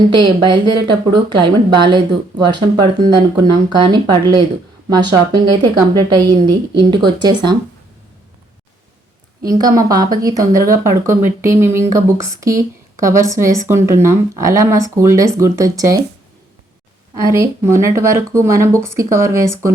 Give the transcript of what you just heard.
అంటే బయలుదేరేటప్పుడు క్లైమేట్ బాగాలేదు, వర్షం పడుతుంది అనుకున్నాం, కానీ పడలేదు. మా షాపింగ్ అయితే కంప్లీట్ అయ్యింది, ఇంటికి వచ్చేసాం. ఇంకా మా పాపకి తొందరగా పడుకోబెట్టి మేము ఇంకా బుక్స్కి కవర్స్ వేసుకుంటున్నాం. అలా మా స్కూల్ డేస్ గుర్తొచ్చాయి. అరే, మొన్నటి వరకు మన బుక్స్కి కవర్ వేసుకున్నాం.